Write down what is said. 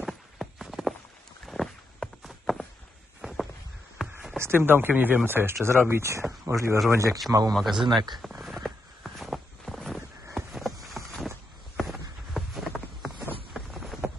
Z tym domkiem nie wiemy, co jeszcze zrobić. Możliwe, że będzie jakiś mały magazynek.